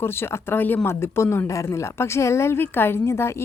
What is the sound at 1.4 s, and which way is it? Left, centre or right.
A woman's voice, left.